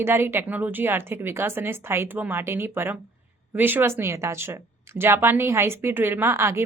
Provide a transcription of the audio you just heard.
ભાગીદારી ટેકનોલોજી, આર્થિક વિકાસ અને સ્થાયિત્વ માટેની પરમ વિશ્વસનીયતા છે. જાપાનની હાઈસ્પીડ રેલમાં.